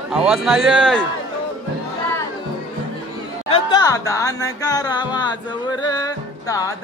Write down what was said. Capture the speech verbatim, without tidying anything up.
आवाज नाही. दादा नगारा वाजवर दादा.